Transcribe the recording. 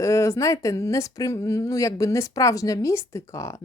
Знаєте, ну, якби не справжня містика.